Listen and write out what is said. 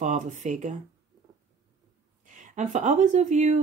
Father figure. And for others of you,